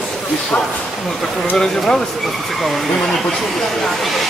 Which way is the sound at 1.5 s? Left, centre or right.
Centre.